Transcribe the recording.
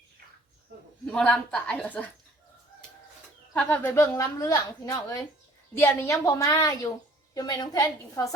หมอลำตายว่าซะ พากันไปเบิ่งลำเรื่องพี่น้องเอ้ย เดี๋ยวนี้ยังบ่มาอยู่ จนแม่น้องแทนกินข้าว